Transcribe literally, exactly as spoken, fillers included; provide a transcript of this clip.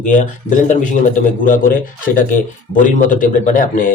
Blender মেশিনের মাধ্যমে গুঁড়া করে সেটাকে বড়ির মতো ট্যাবলেট বানিয়ে আপনি।